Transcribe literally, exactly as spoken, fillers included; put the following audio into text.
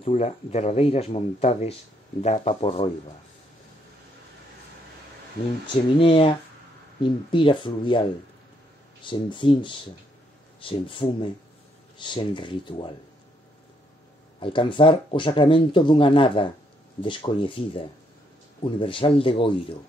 Titula Derradeiras montades da Paporroiba. Nin cheminea, nin pira fluvial, sen cinza, sen fume, sen ritual. Alcanzar o sacramento dunha nada descoñecida, universal degoiro.